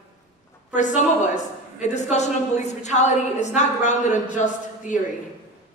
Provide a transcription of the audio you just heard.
For some of us, a discussion on police brutality is not grounded on just theory.